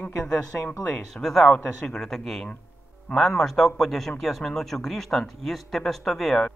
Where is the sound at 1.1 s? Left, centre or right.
Centre.